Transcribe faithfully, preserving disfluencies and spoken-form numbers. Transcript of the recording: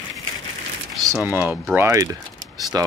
Some uh, bride stuff.